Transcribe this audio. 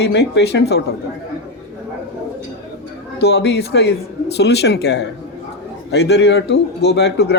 Make patients out of them. तो अभी इसका सोल्यूशन क्या है? Either you have to go back to.